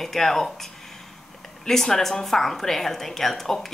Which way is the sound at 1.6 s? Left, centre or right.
Centre.